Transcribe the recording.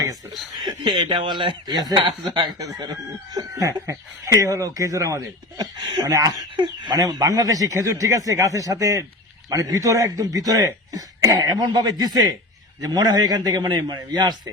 গেছে। এটা বলে। ঠিক আছে। এই হলো খেজুর আমাদের, মানে মানে বাংলাদেশি খেজুর, ঠিক আছে, গাছের সাথে মানে ভিতরে একদম ভিতরে এমন ভাবে দিছে যে মনে হয় এখান থেকে মানে মানে ইয়ে আসছে।